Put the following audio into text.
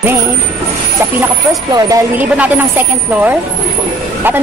Sa pinaka first floor dahil nilibot natin ng second floor.